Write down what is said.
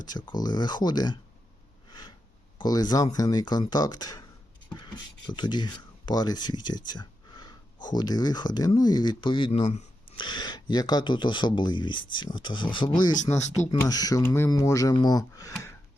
Це коли виходить, коли замкнений контакт, то тоді пари світяться. Входи, виходи. Ну і відповідно, яка тут особливість? От особливість наступна, що ми можемо.